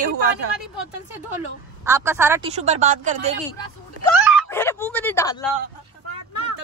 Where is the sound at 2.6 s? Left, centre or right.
Centre.